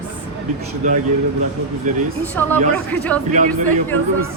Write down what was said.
Bir kışı daha geride bırakmak üzereyiz. İnşallah Yaz bırakacağız, bilirsek planları yapıldı mı? yaza.